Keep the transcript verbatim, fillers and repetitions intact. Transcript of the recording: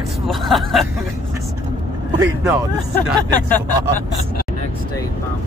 Vlogs. Wait, no, this is not Nick's Vlogs. Next day,